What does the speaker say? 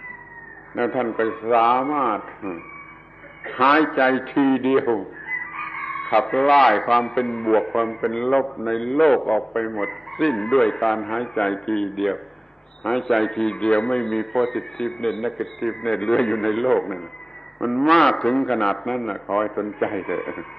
แล้วท่านก็สามารถ หายใจทีเดียว ขับไล่ความเป็นบวกความเป็นลบในโลกออกไปหมดสิ้นด้วยการหายใจทีเดียว หายใจทีเดียวไม่มี positiveness negativeness เหลืออยู่ในโลกนั่นมันมากถึงขนาดนั้นนะขอให้สนใจเถอะ